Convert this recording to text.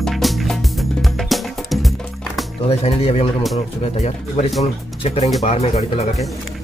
तो guys finally अभी हम लोग का मोटर हो चुका है तैयार। एक बार इसको हम चेक करेंगे बाहर में गाड़ी पे लगा के।